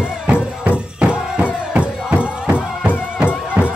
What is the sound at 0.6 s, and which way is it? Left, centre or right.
Music, right.